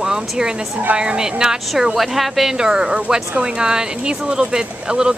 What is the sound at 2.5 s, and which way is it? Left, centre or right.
Speech, centre.